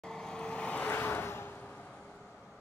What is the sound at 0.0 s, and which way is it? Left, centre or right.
Vehicle, centre.